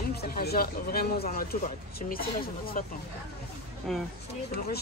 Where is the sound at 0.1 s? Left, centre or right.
Left.